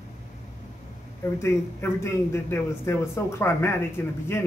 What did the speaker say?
Everything that was so climatic in the beginning.